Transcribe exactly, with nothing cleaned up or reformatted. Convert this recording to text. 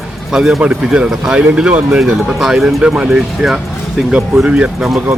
അത് ഞാൻ പഠിപ്പിച്ചു തരാം. തായ്ലൻഡിൽ വന്നു കഴിഞ്ഞാൽ, ഇപ്പോൾ തായ്ലൻഡ്, മലേഷ്യ, സിംഗപ്പൂർ, വിയറ്റ്നാം ഒക്കെ.